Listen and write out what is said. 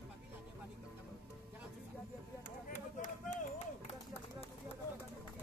Apabila dia balik ke Kota Marudu. Jangan susah. Okey, betul, betul. Kita tidak kira juga.